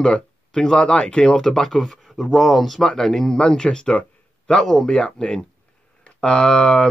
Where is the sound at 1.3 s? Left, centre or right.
Centre.